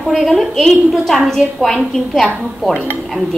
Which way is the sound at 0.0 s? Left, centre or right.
Centre.